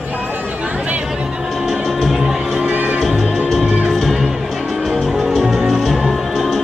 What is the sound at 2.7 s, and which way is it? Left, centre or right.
Music, right.